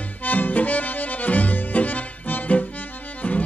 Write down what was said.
(no speech)